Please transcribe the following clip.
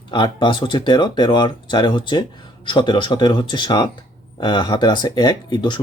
8 5 হচ্ছে 13, 13 আর 4 হচ্ছে 17, 17 হচ্ছে 7, হাতের আছে 1, এই দশমিক।